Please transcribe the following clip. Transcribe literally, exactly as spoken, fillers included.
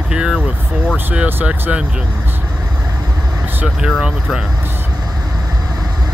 Here with four C S X engines sitting here on the tracks.